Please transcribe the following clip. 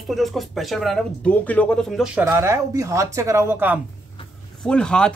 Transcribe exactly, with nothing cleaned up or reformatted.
तो जो इसको स्पेशल बनाना है वो दो किलो का तो समझो शरारा है, वो भी हाथ से करा हुआ काम, फुल हाथ।